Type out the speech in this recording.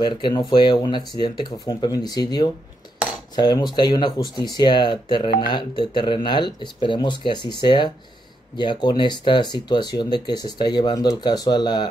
Ver que no fue un accidente, que fue un feminicidio. Sabemos que hay una justicia terrenal, esperemos que así sea, ya con esta situación de que se está llevando el caso a la